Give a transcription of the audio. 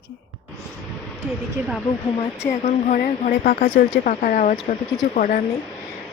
এদিকে বাবু ঘুমাচ্ছে এখন ঘরে, আর ঘরে পাখা চলছে, পাখার আওয়াজ পাবে, কিছু করার নেই।